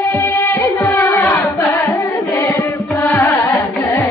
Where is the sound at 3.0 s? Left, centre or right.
Left.